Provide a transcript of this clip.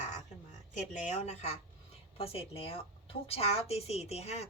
ขึ้นมา เสร็จแล้วนะคะ พอเสร็จแล้วทุกเช้าตี 4ตี 5